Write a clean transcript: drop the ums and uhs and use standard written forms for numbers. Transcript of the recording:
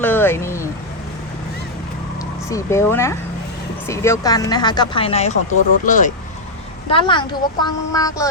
เลยนี่ สี beige นะ สีเดียวกันนะคะ กับภายในของตัวรถเลย ด้านหลังถือว่ากว้างมาก ๆ เล